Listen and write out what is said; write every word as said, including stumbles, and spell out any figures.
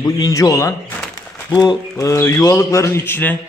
Bu ince olan. Bu e, yuvalıkların içine.